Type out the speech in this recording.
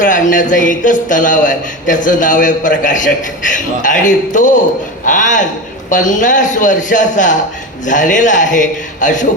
आणण्याचा एकच तलाव आहे, त्याचं नाव आहे प्रकाशक. आणि तो आज 50 वर्षाचा झालेला आहे. अशोक.